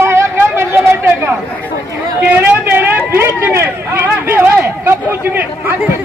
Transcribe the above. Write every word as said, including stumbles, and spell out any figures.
बाया काय म्हणलं माहितीये का? तेरे मेरे बीच में का पूछ में.